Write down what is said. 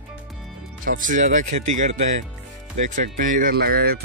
सबसे ज़्यादा खेती करता है। देख सकते हैं इधर लगाए।